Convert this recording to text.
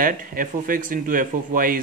That f of x into f of y is